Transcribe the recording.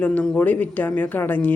ഒന്നും കൂടി വിറ്റാമിനൊക്കെ അടങ്ങി.